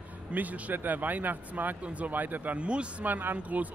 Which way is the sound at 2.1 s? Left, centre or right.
Right.